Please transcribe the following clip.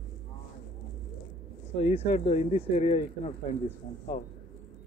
So he said in this area you cannot find this one. How?